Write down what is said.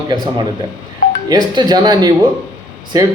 ಕೆಲಸ ಮಾಡುತ್ತೆ. ಎಷ್ಟು ಜನ ನೀವು ಸೇಫ್ಟಿ.